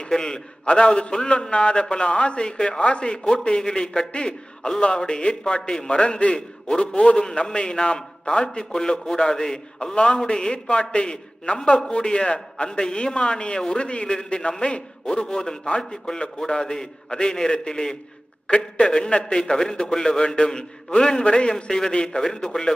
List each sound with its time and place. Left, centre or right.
0.3 s a man's voice: left